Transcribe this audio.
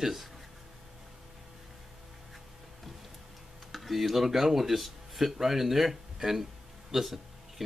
The little gun will just fit right in there, and listen, you can